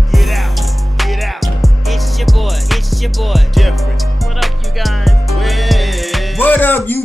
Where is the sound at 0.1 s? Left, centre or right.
Centre.